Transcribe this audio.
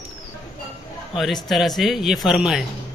और इस तरह से ये फर्मा है।